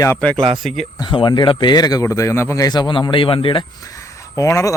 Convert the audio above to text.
ആപ്പേ classic വണ്ടിയുടെ പേരൊക്കെ കൊടുത്തേക്കുന്നത്. അപ്പം ഗൈസ്, അപ്പോൾ നമ്മുടെ ഈ വണ്ടിയുടെ ഓണർ.